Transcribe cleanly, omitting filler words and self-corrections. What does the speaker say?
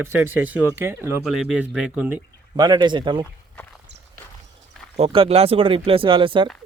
Left side chassis okay, లోపల ABS brake ఉంది. Bonnet వేసే తమ్మి. ఒక్క గ్లాసు కూడా రీప్లేస్ కాలేదు సార్.